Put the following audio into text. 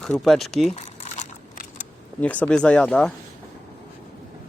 Chrupeczki. Niech sobie zajada.